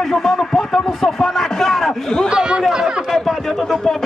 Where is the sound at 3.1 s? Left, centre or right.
Centre.